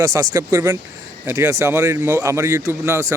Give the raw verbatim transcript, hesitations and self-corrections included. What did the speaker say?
Subscribe করবেন, ঠিক আছে। আমার এই আমার ইউটিউব না।